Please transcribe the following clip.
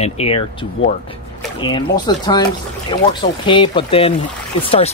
And air to work. And most of the times it works okay, but then it starts